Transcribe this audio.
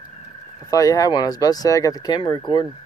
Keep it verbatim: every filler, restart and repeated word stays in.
I thought you had one. I was about to say I got the camera recording.